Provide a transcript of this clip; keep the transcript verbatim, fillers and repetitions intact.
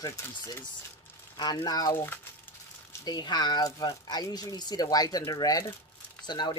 Pieces. And now they have, I usually see the white and the red. So now